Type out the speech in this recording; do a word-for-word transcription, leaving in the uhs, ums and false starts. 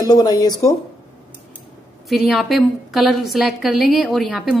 Yellow बनाइए इसको। फिर यहाँ पे कलर सेलेक्ट कर लेंगे और यहाँ पे।